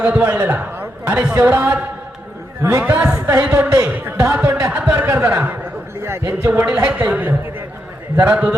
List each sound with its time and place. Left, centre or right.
0.0 s a man's voice: centre
6.0 s a man's voice: right
6.5 s speech: centre